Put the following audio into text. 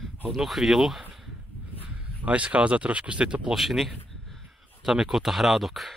Hodnú chvíľu. Aj schádza trošku z tejto plošiny. Tam je kota Hrádok.